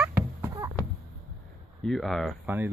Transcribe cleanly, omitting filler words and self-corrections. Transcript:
You are a funny